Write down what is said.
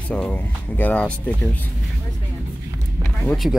So we got our stickers. What you got?